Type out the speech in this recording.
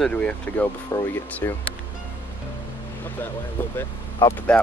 Do we have to go before we get to? Up that way a little bit. Up that